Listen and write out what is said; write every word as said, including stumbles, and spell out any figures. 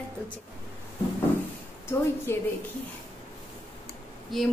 तो तो ये देखिए, ये।